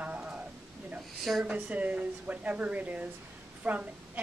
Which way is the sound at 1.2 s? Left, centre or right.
Centre.